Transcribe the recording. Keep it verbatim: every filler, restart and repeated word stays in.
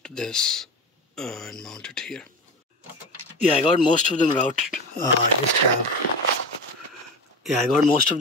to this uh, and mount it here. Yeah, I got most of them routed. Uh, I just have, yeah, I got most of